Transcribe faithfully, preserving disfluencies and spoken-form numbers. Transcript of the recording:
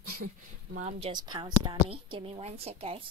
Mom just pounced on me. Give me one sec, guys.